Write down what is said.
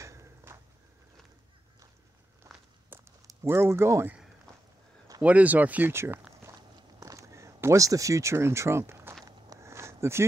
Where are we going? What is our future? What's the future in Trump? The future.